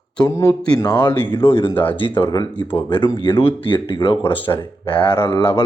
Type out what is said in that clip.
94 kilo இருந்த அஜித் அவர்கள் இப்போ வெறும் 78 கிலோ குறைச்சிட்டாரு. வேற லெவல்.